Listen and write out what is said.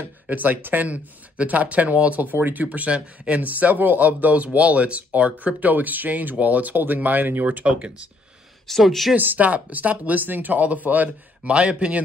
It's like 10, the top 10 wallets hold 42%, and several of those wallets are crypto exchange wallets holding mine and your tokens. So just stop listening to all the FUD. My opinion,